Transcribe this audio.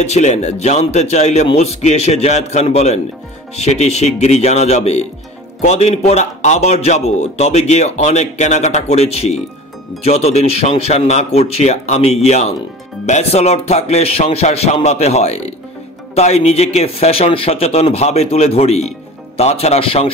ছিলেন জানতে চাইলে মুচকি এসে জায়েদ খান বলেন, সেটি শিগগিরই জানা যাবে। কদিন পর আবার যাব, তবে গিয়ে অনেক কেনাকাটা করেছি। যতদিন সংসার না করছি আমি ইয়াং। ব্যাচেলর থাকলে সংসার সামলাতে হয়, তাই নিজেকে ফ্যাশন সচেতন ভাবে তুলে ধরি। তাছাড়া সংসার।